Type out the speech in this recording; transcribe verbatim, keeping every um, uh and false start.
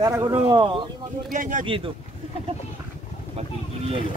Sekarang kono. Biarnya gitu. Kiri-kiri aja.